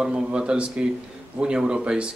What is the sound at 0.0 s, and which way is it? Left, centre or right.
Speech, centre.